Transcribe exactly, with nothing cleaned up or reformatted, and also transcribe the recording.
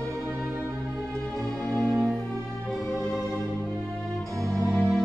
(no speech)